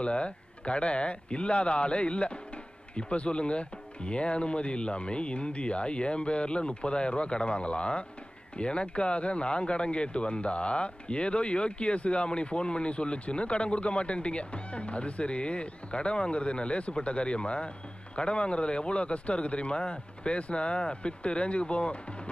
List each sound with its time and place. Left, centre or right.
0.0 s a man's voice: left